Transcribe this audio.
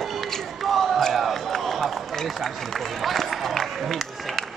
Har jeg haft alle chancerne på hende, og haft den helt udsigt.